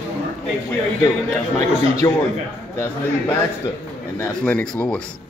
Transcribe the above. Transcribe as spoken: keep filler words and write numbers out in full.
That's Michael B. Jordan. That's Lee Baxter. And that's Lennox Lewis.